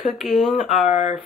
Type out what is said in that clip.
Cooking our